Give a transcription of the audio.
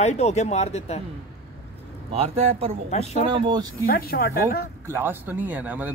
Right होके मार देता है। मारता है, पर वो उस तरह वो उसकी वो क्लास तो नहीं है ना, मतलब।